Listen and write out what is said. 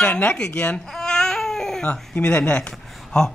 That neck again. Give me that neck. Oh.